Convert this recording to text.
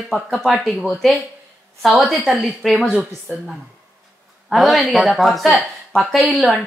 పక్క పార్టీకి పోతే సవతి తల్లి ప్రేమ చూపిస్తుంది నాకు. అర్థమైంది కదా? పక్క ఇల్లు అంటే.